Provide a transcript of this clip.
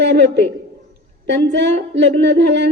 होते. त्यांचं लग्न झाल्यानंतर.